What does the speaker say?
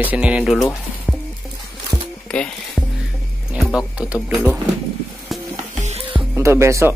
Sini ini dulu. Oke, ini box tutup dulu. Untuk besok.